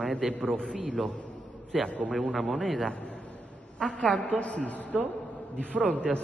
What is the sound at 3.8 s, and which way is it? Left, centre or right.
A woman's voice, left.